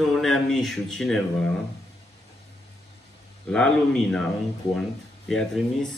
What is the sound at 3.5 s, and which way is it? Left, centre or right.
Speech, centre.